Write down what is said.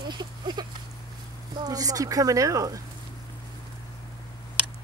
They just keep coming out.